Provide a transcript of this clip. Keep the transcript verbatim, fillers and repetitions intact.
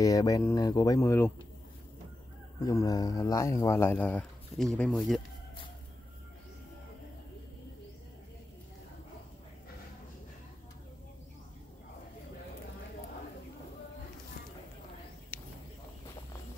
Bên của bảy mươi luôn. Nói chung là lái qua lại là y như bảy mươi vậy.